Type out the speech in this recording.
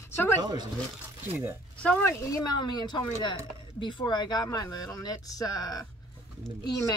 Someone, colors in it. Give me that. Someone emailed me and told me that before I got my little knits email.